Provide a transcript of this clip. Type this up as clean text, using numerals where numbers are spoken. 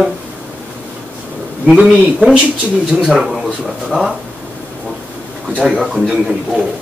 임금이 공식적인 정사를 보는 것을 갖다가 그 자리가 근정전이고.